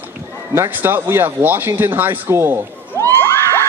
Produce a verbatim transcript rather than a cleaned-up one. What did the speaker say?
Next up, we have Washington High School.